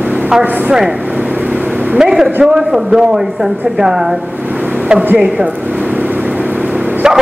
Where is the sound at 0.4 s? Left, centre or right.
Right.